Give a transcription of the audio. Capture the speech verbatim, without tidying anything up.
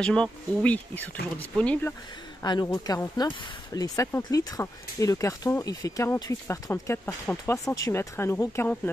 Oui, ils sont toujours disponibles à un euro quarante-neuf les cinquante litres et le carton il fait quarante-huit par trente-quatre par trente-trois centimètres, un euro quarante-neuf.